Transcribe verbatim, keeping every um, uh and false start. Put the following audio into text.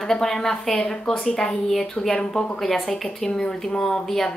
De ponerme a hacer cositas y estudiar un poco, que ya sabéis que estoy en mis últimos días.